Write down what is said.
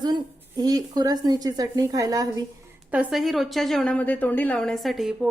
अजून ही खुरसणीची चटणी खायला हवी. तसंही रोजच्या जेवणामध्ये तोंडी लावण्यासाठी.